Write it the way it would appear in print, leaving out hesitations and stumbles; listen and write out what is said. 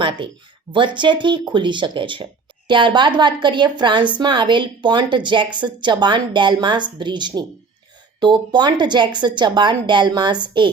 માટે વચ્ચેથી ખુલી શકે છે. ત્યારબાદ વાત કરીએ ફ્રાન્સમાં આવેલ પોન્ટ જેક્સ ચબાન ડેલમાસ બ્રિજની, તો પોન્ટ જેક્સ ચબાન ડેલમાસ એ